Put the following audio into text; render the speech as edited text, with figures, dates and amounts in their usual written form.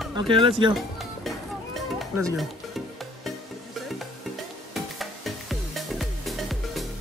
Okay, let's go. Let's go.